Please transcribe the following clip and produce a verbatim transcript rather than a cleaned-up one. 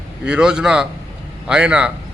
ఈ రోజున ఆయన.